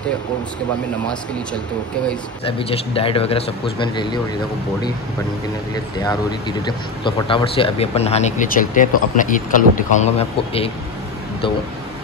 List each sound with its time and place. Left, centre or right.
2.4 s speech: centre
6.6 s speech: centre